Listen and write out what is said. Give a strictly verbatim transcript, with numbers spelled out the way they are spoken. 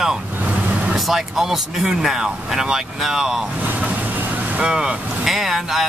It's like almost noon now, and I'm like, no. Ugh. And I